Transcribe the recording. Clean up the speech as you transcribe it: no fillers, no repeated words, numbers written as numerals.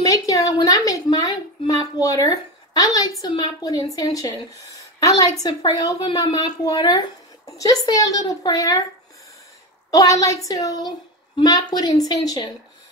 When I make my mop water, I like to mop with intention. I like to pray over my mop water. Just say a little prayer. Or I like to mop with intention.